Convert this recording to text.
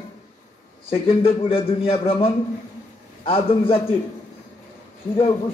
সেকেন্ডে পুরো দুনিয়া ভ্রমণ, আদম জাতির শিরা।